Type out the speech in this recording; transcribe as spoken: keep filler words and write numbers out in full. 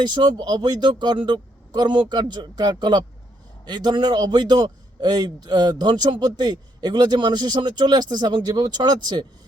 এইসব অবৈধ কর্ম কর্মকার্যকলাপ, এই ধরনের অবৈধ এই ধন সম্পত্তি, এগুলো যে মানুষের সামনে চলে আসতেছে এবং যেভাবে ছড়াচ্ছে।